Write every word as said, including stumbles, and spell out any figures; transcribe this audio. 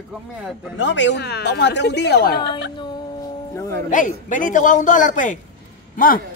No, ve, un, vamos a traer un día, vaya. Ay, no. No, hermano. Ey, vení, te voy a dar un dólar, pe. Más.